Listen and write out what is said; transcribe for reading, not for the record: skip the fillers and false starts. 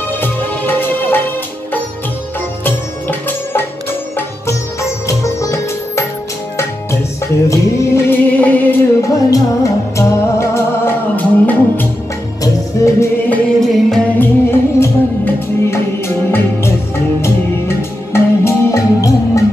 तस्वीर बनाता हूँ, तस्वीर नहीं बनती, तस्वीर नहीं बनती।